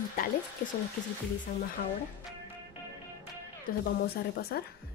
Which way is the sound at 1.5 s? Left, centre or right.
Left.